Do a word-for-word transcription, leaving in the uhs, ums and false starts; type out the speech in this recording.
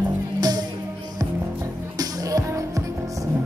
We are in peace.